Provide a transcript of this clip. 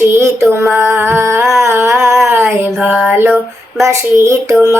তোমায়, ভালোবাসি তোমায়।